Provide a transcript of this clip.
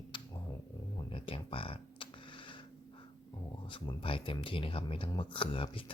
โอ้โหเนื้อแกงป่า โอ้โหสมุนไพรเต็มที่นะครับมีทั้งมะเขือพริก